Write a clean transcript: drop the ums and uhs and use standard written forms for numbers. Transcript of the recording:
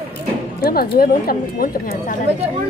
Nếu mà dưới 440 ngàn sao đây?